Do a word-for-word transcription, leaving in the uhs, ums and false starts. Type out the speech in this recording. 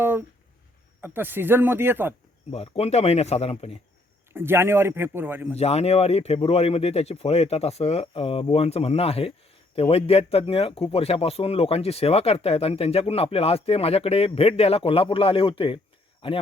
आता सीझनमध्ये येतात. बरं, कोणत्या महिन्यात साधारणपणे? जानेवारी फेब्रुवारीमध्ये. जानेवारी फेब्रुवारीमध्ये त्याची फळं येतात असं अ, बुवांचं म्हणणं आहे. ते वैद्य आहेत, तज्ज्ञ, खूप वर्षापासून लोकांची सेवा करतायत आणि त्यांच्याकडून आपल्याला आज ते माझ्याकडे भेट द्यायला कोल्हापूरला आले होते आणि.